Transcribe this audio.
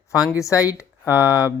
Fungicide.